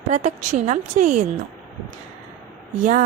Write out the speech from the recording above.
പ്രദക്ഷിണം ചെയ്യുന്നു. യാ.